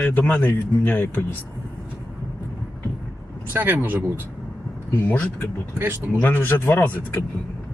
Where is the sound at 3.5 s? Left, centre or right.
Right.